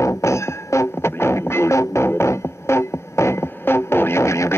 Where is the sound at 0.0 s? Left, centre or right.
Left.